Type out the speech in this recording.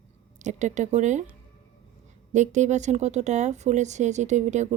একটা একটা করে। দেখতেই পাচ্ছেন কতটা ফুলেছে চিতই পিঠাগুলো।